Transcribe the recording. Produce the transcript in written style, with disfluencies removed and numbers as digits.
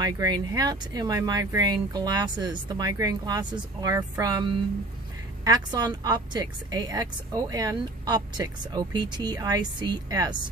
Migraine hat and my migraine glasses. The migraine glasses are from Axon Optics, AXON Optics, OPTICS.